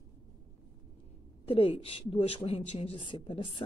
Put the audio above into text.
3, duas correntinhas de separação.